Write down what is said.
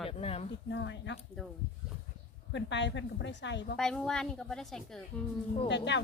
ຽບນ້ຳ ເດັກນ້ອຍເນາະ. ໂດຍ. เพิ่นไปเพิ่นก็บ่ได้ใส่บ่ ไปเมื่อวานนี่ก็บ่ได้ใส่เกิบ แต่เจ้า